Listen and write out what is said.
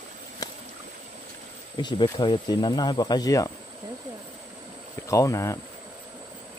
Cái gì bây giờ thì nó nói bảo cái gì ạ? Cái có nè.